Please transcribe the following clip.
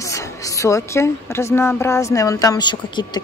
Соки разнообразные. Вон там еще какие-то.